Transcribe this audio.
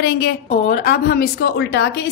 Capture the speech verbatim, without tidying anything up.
करेंगे और अब हम इसको उल्टा के।